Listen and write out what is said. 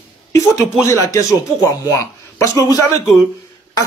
Il faut te poser la question, pourquoi moi? Parce que vous savez que